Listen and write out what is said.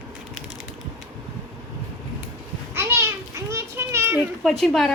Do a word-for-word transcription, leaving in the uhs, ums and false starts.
અને અને છે ને એક પછી મારા.